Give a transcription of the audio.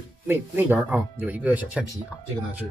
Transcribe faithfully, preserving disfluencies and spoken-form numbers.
内内沿啊有一个小嵌皮啊，这个呢是。